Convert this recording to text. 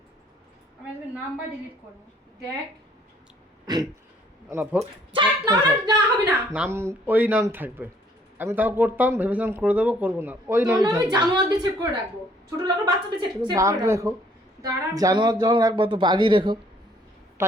আমি আজকে number delete করবো, দেখ। না, ছাড়, না, না, না, হবে না। নাম ওই নাম থাকবে। আমি তাও করতাম, ভেবেছিলাম করে দেবো, করবো না, ওই নামই তোর নাম আমি থাকবে। জানোয়ার দিয়ে সেভ করে রাখবো, ছোট লোকের বাচ্চাদের সেভ করে তুমি বাঘ রাখবো। রেখো। দাঁড়া, আমি জানোয়ার যখন রাখবো তো বাঘই রেখো।